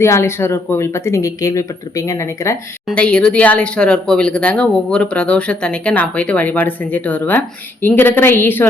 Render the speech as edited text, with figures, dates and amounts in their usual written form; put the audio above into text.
இருதயாலீஸ்வரர் கோவில் பற்றி நீங்கள் கேள்விப்பட்டிருப்பீங்கன்னு நினைக்கிறேன். அந்த இருதயாலீஸ்வரர் கோவிலுக்கு தாங்க ஒவ்வொரு பிரதோஷத்தன்னைக்கு நான் போயிட்டு வழிபாடு செஞ்சுட்டு வருவேன். இங்கே இருக்கிற ஈஸ்வரர்